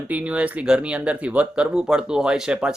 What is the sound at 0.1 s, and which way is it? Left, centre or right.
Speech, right.